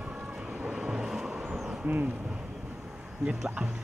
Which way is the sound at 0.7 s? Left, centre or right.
Centre.